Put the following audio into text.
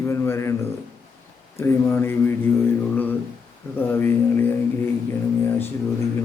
ജീവൻ വരേണ്ടത്. ഇത്രയുമാണ് ഈ വീഡിയോയിലുള്ളത്. കർത്താവെ, ഞങ്ങളെ അനുഗ്രഹിക്കണമേ, ആശീർവദിക്കണമേ.